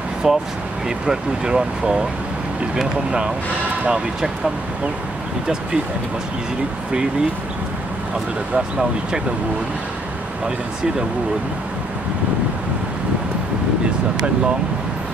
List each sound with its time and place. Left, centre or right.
0.2 s speech: centre